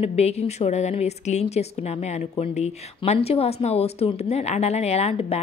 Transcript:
Baking soda కానీ వేసి clean చేసుకున్నామే అనుకోండి, మంచి వాసన వస్తూ ఉంటుంది. అండ్ అలానే ఎలాంటి బ్యాడ్